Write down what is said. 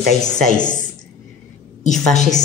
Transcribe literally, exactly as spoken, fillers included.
Y seis y falleció.